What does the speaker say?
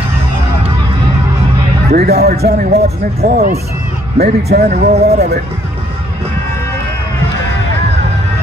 $3 Johnny watching it close, maybe trying to roll out of it.